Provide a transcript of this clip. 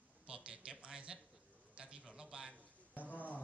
พอแกเก็บไอเสร็จ กะที่เราเล่าบ้าน แล้วก็